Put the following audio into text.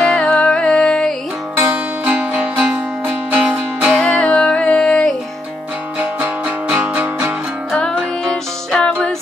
Mary, Mary, I wish I was.